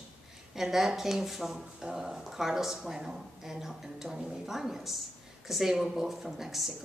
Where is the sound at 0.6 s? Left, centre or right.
Centre.